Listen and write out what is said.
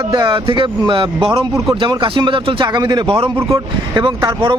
থেকে বহরমপুর কোর্ট, যেমন কাশিমবাজার চলছে, আগামী দিনে বহরমপুর কোর্ট এবং তার পরবর্তী।